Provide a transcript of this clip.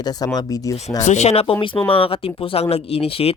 Sa mga videos natin. So siya na po mismo, mga katimpusa, ang nag-initiate.